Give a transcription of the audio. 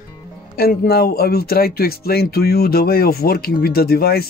And now I will try to explain to you the way of working with the device.